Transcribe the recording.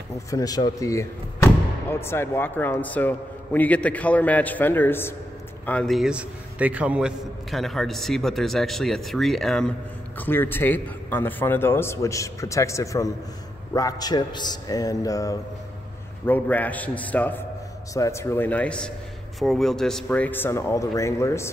We'll finish out the outside walk around. So when you get the color match fenders on these, they come with, kind of hard to see, but there's actually a 3M clear tape on the front of those, which protects it from rock chips and road rash and stuff. So that's really nice. Four-wheel disc brakes on all the Wranglers.